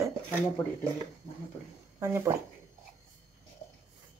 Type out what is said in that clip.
മഞ്ഞപ്പൊടി ഇട്ടില്ലേ? മഞ്ഞപ്പൊടി. മഞ്ഞപ്പൊടി.